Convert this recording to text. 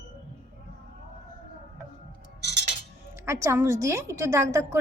আর চামচ দিয়ে একটু দাগ দাগ করে।